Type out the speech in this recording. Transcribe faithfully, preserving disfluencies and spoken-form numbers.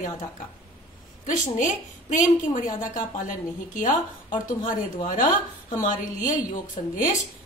मर्यादा का। कृष्ण ने प्रेम की मर्यादा का पालन नहीं किया और तुम्हारे द्वारा हमारे लिए योग संदेश।